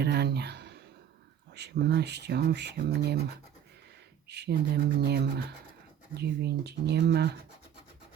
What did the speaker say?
Zbierania. 18, 8 nie ma. 7 nie ma. 9 nie ma.